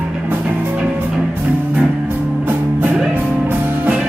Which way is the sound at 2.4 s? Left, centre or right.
Right.